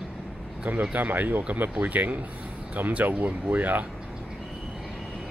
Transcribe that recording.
咁就加埋呢個咁嘅背景，咁就會唔會啊？